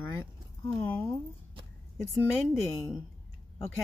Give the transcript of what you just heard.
Right? Oh, it's mending. Okay.